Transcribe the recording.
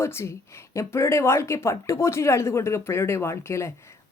போச்சு, என் பிள்ளையுடைய வாழ்க்கை பட்டு போச்சுன்னு அழுது கொண்டிருக்க பிள்ளையுடைய வாழ்க்கையில்.